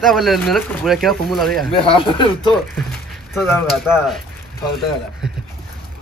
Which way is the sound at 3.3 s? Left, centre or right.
Centre.